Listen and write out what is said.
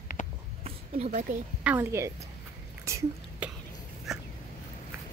In her birthday, I want to get two cannons.